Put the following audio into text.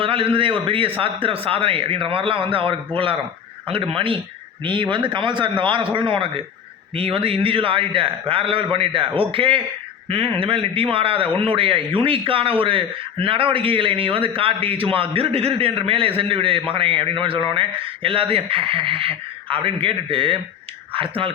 நாள் இருந்ததே ஒரு பெரிய சாத்திர சாதனை அப்படின்ற மாதிரிலாம் வந்து அவருக்கு புகழாரம். அங்கிட்டு மணி, நீ வந்து கமல் சார் இந்த வாரம் சொல்லணும் உனக்கு, நீ வந்து இண்டிவிஜுவலாக ஆடிட்ட, வேறு லெவல் பண்ணிட்ட, ஓகே, இனிமேல் நீ டீம் ஆடாத, உன்னுடைய யுனிக்கான ஒரு நடவடிக்கைகளை நீ வந்து காட்டி சும்மா கிருட்டு கிருட்டு என்று மேலே சென்று விடு மகனே அப்படின்ற மாதிரி சொன்னோடனே எல்லாத்தையும் அப்படின்னு கேட்டுட்டு அடுத்த நாள்.